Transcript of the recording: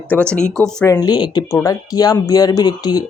দেখতে পাচ্ছেন eco friendly একটি প্রোডাক্ট, কিয়াম বিআরবির একটি।